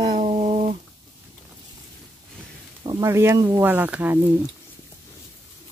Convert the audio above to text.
เรามาเลี้ยงวัวล่ะค่ะนี่